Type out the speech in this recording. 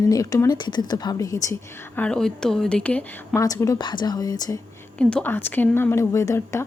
একটু মানে থেতো থেতো ভাব রেখেছি। আর ওই তো ওইদিকে মাছগুলো ভাজা হয়েছে। কিন্তু আজকের না মানে ওয়েদারটা।